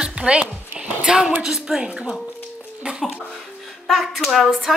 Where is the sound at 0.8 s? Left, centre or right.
Right.